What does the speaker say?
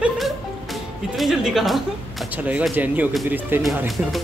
इतनी जल्दी कहा? अच्छा लगेगा जैनी होके भी रिश्ते नहीं आ रहे।